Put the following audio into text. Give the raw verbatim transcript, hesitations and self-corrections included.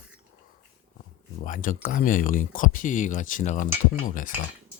완전 까매요. 여긴 커피가 지나가는 통로라서.